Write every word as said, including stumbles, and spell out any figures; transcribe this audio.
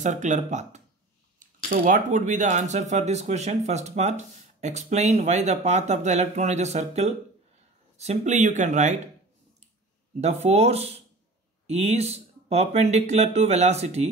Circular path. So what would be the answer for this question? First part, explain why the path of the electron is a circle. Simply you can write, the force is perpendicular to velocity.